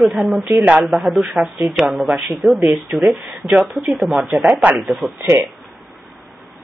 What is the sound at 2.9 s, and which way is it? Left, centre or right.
Speech, right.